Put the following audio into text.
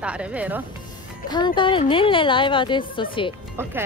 Cantare, vero? Cantare nelle live adesso sì. Ok.